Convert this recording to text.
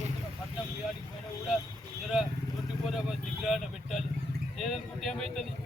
పట్నం యాడికి పోయినా కూడా జర 24 అవర్స్ నిగ్రహణ పెట్టాలి. లేదనుకుంటే ఏమవుతుంది?